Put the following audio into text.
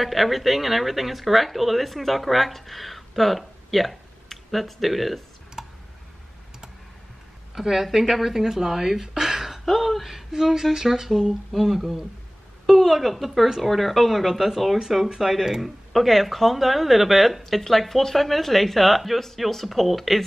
Checked everything and everything is correct. All the listings are correct. But yeah, let's do this. Okay, I think everything is live. Oh, this is always so stressful. Oh my god. Oh, I got the first order. Oh my god, that's always so exciting. Okay, I've calmed down a little bit. It's like 45 minutes later. Just your support is